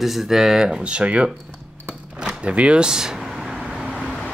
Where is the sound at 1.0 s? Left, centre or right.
Right.